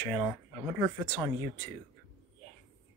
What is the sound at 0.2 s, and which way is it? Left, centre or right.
Speech, centre.